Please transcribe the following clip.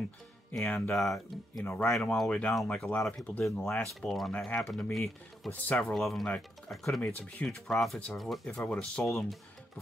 And you know, ride them all the way down like a lot of people did in the last bull run. That happened to me with several of them. I could have made some huge profits if I would have sold them.